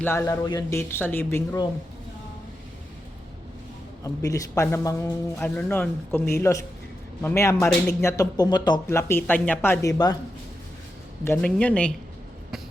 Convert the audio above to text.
Lalaro yun dito sa living room. Ang bilis pa namang ano nun, kumilos. Mamaya marinig niya tong pumutok, lapitan niya pa, di ba? Ganun yun eh.